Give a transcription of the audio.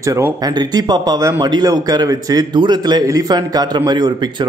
பிக்சரும் and Riddhi பாப்பாவை மடியில உட்கார வச்சு தூரத்துல எலிஃபேண்ட் காட்டுற மாதிரி ஒரு பிக்சரும்.